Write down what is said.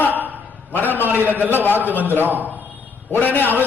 வட மாநிலங்கள்ல வாக்கு வந்துடும். உடனே.